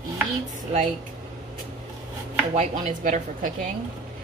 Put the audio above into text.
eat. Like, the white one is better for cooking.